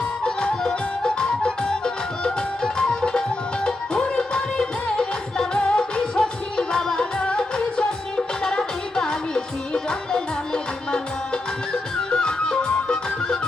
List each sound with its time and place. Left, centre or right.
0.3 s music: centre